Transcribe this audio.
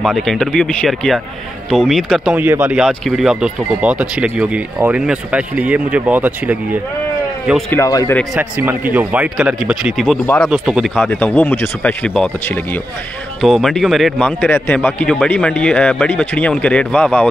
मालिक का इंटरव्यू भी शेयर किया है। तो उम्मीद करता हूँ ये वाली आज की वीडियो आप दोस्तों को बहुत अच्छी लगी होगी और इनमें स्पेशली ये मुझे बहुत अच्छी लगी है। या उसके अलावा इधर एक सेक्सी मन की जो वाइट कलर की बछड़ी थी वो दोबारा दोस्तों को दिखा देता हूँ, वो मुझे स्पेशली बहुत अच्छी लगी हो। तो मंडियों में रेट मांगते रहते हैं, बाकी जो बड़ी मंडी बड़ी बछड़ियाँ उनके रेट वाह वाह।